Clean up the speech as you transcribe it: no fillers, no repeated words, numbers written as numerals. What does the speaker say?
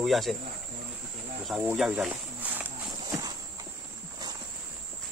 Uyah sih. Usah nguyah pisan.